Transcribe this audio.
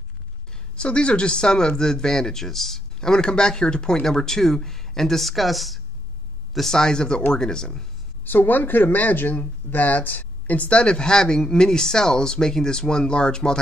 So these are just some of the advantages. I'm going to come back here to point number 2 and discuss the size of the organism. So one could imagine that instead of having many cells making this one large